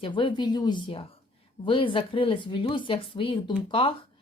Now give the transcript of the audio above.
Ви в ілюзіях. Ви закрились в ілюзіях, в своїх думках.